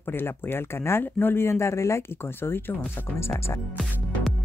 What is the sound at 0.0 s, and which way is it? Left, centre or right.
Speech, left.